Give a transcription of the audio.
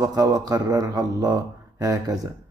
وقررها الله هكذا.